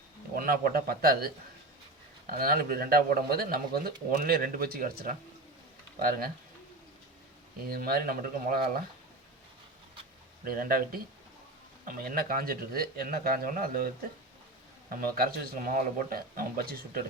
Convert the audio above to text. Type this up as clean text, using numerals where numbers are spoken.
ஒன்றா போட்டால் பத்தாது. அதனால் இப்படி ரெண்டாக போடும்போது நமக்கு வந்து ஒன்றுலேயே ரெண்டு பஜ்ஜி கிடச்சிடும். பாருங்கள், இது மாதிரி நம்மகிட்ட இருக்க மிளகாலாம் இப்படி ரெண்டாக வெட்டி நம்ம எண்ணெய் காஞ்சிட்ருக்குது. எண்ணெய் காஞ்சோடனே அதில் எடுத்து நம்ம கரைச்சி வச்சுருக்க மாவில் போட்டு நம்ம பஜ்ஜி சுட்டு.